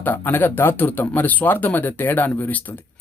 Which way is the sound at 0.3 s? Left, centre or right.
Left.